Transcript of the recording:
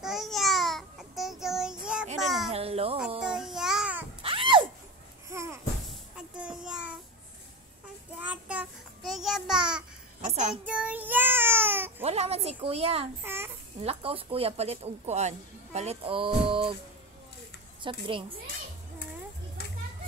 Kuya, ato kuya ba? Hello. Ato ya. Ato ya. Ato kuya ba? Asa? Ato kuya. Wala man si kuya. Lakaw si kuya palit og kuan. Palit og soft drinks.